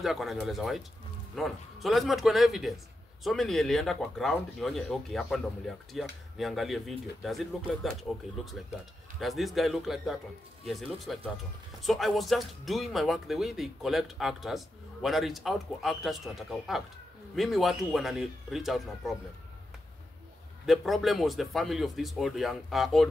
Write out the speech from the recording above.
Ako na nywele za white. Unaona? So lazima tukuwe na evidence. So mimi nilienda kwa ground nionye, okay, hapa ndo mliactia, niangalie video. Does it look like that? Okay, it looks like that. Does this guy look like that one? Yes, it looks like that one. So I was just doing my work the way they collect actors, wana reach out kwa actors, tunataka act. Mimi watu wanani reach out na problem. The problem was the family of this old.